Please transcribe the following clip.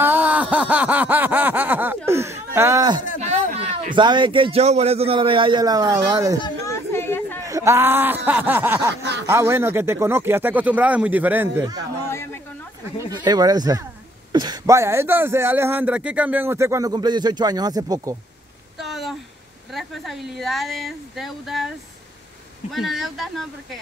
Ah, ¿sabe qué show? Por eso no lo regaña la mamá. Ah, bueno, que te conozco, ya está acostumbrada, es muy diferente. No, ella me conoce. Sí, por eso. Vaya, entonces, Alejandra, ¿qué cambió en usted cuando cumplió 18 años hace poco? Todo. Responsabilidades, deudas. Bueno, deudas no, porque